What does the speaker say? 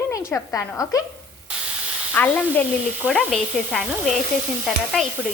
నేను చెప్తాను. ఓకే, అల్లం వెల్లుల్లి కూడా వేసేసాను. వేసేసిన తర్వాత ఇప్పుడు